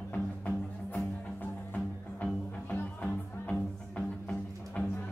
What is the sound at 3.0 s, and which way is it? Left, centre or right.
Music, centre.